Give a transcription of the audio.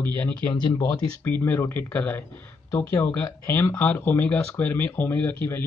यानी कि इंजन बहुत ही स्पीड में रोटेट कर रहा है, तो क्या होगा, M R omega square में ओमेगा की वैल्यू।